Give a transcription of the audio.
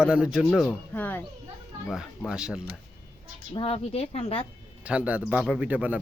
বানানোর জন্য? হয়। বাহ, মাশাআল্লাহ। ভাপা পিঠে ঠান্ডা। ঠান্ডা ভাপা পিঠা বানাবে।